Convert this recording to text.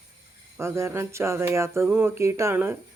അപ്പോൾ അത് കാരണം ചതയാത്തത് നോക്കിയിട്ടാണ്.